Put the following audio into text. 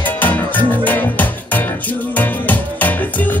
If you